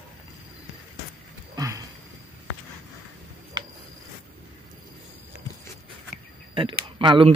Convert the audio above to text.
Aduh, malum.